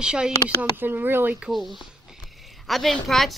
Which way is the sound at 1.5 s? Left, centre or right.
Centre.